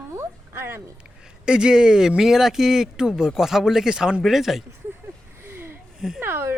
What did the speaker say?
আম্মু আর আমি। এই যে মেয়েরা কি একটু কথা বললে কি সাউন্ড বেড়ে যায়? না।